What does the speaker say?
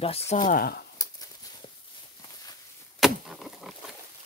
Gasak.